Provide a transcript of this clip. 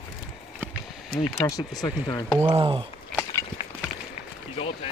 And then he crushed it the second time. Wow. He's all tangled.